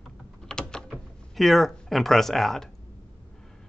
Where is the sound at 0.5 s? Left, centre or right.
Centre.